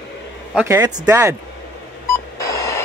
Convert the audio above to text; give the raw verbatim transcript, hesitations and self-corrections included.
Okay, it's dead.